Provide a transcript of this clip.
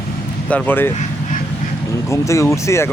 তারপরে ঘুম থেকে উঠছি।